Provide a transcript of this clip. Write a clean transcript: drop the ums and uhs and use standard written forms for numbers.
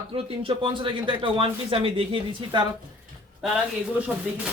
মাত্র 350 কিন্তু একটা ওয়ান পিস আমি দেখিয়ে দিচ্ছি। তার আগে এগুলো সব দেখিয়ে।